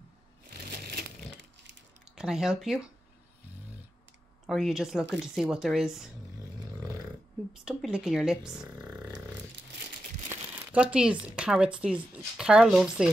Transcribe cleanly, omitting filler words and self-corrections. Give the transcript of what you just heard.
Can I help you? Or are you just looking to see what there is? Oops, don't be licking your lips. Got these carrots. These Carl loves this.